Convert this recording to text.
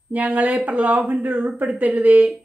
ഞങ്ങളെ പ്രലോഭനത്തിൽ ഉൾപ്പെടുത്തരുതേ.